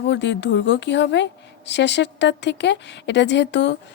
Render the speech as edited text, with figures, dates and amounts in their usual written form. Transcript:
দৈর্ঘ্য কি হবে? শেষেরটার থেকে এটা যেহেতু